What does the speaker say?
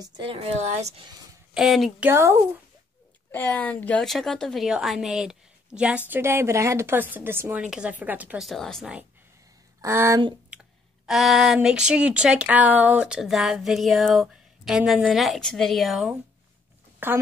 Didn't realize. And go check out the video I made yesterday, but I had to post it this morning because I forgot to post it last night. Make sure you check out that video, and then the next video.